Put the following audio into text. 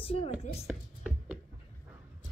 Sing like this.